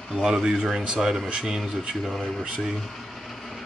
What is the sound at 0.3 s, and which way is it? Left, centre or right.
A man's voice, centre.